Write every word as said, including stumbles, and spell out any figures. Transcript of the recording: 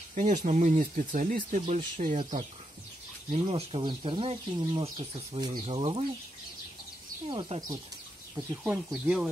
Конечно, мы не специалисты большие, а так немножко в интернете, немножко со своей головы. И вот так вот потихоньку делаем.